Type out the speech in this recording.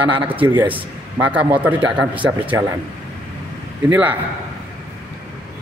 Anak-anak kecil guys, maka motor tidak akan bisa berjalan. Inilah.